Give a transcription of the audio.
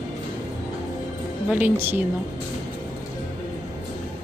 Валентино.